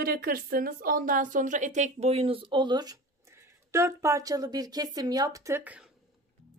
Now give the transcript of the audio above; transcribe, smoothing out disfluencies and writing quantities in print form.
Bırakırsınız. Ondan sonra etek boyunuz olur. 4 parçalı bir kesim yaptık.